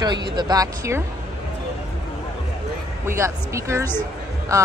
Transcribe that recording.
Show you the back here. We got speakers.